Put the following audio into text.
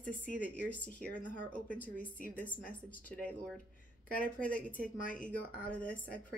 To see, the ears to hear, and the heart open to receive this message today, Lord. God, I pray that you take my ego out of this. I pray